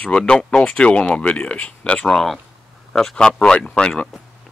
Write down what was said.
But don't steal one of my videos. That's wrong. That's copyright infringement.